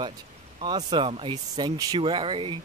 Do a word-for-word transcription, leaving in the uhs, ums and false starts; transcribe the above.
But awesome, a sanctuary.